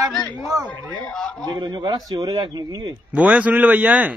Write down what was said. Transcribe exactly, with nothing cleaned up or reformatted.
देख लो यूं करा सियोरे जाके फूकेंगे। वो है सुनील भैया हैं।